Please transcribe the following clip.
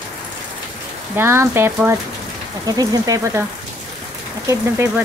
Dang pepot. Sakit ng pepot oh. Sakit ng pepot.